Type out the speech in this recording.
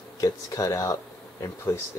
gets cut out and placed